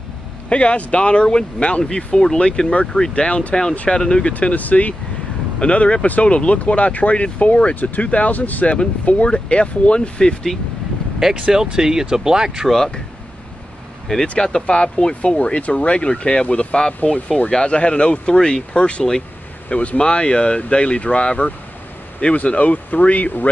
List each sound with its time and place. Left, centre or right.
0.5 s speech: left
4.3 s speech: left
7.7 s speech: left
11.3 s speech: centre
12.7 s speech: centre
14.1 s speech: centre
17.1 s speech: left
20.0 s speech: left